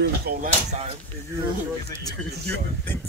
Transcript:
Really cold last time. You didn't think.